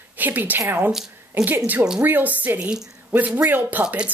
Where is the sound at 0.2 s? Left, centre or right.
Right.